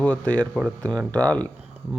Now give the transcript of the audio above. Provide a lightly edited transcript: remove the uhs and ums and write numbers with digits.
அனுபவத்தை ஏற்படுத்தும் என்றால்.